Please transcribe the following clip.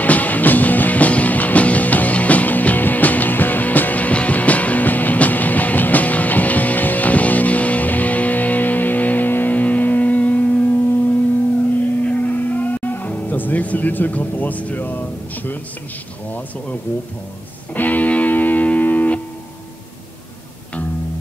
Das nächste Lied kommt aus der schönsten Straße Europas.